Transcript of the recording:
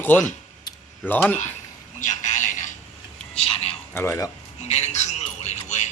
คน ร้อน มึงอยากได้อะไรนะ ชาแนล อร่อยแล้ว มึงได้ตั้งครึ่งโหลเลยนะเว้ย